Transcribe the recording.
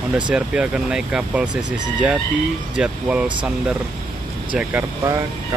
Honda CR-V akan naik kapal CC Sejati, jadwal sandar Jakarta.